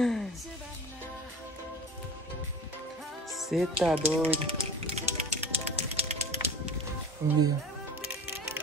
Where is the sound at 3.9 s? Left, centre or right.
Centre.